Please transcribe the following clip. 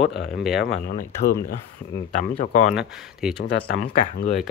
Tốt ở em bé và nó lại thơm nữa. Tắm cho con á, thì chúng ta tắm cả người.